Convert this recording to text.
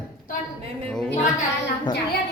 ตอน โอ้ ตอนนั้นหลังจากเรียน